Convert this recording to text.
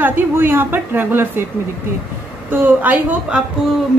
आती है वो यहाँ पर ट्रायंगुलर शेप में दिखती है। तो I hope आपको।